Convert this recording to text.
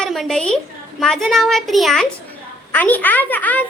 मंडळी, माझं नाव आहे प्रियांश आणि आज आज.